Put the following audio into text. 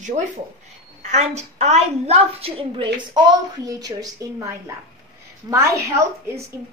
Joyful, and I love to embrace all creatures in my lap. My health is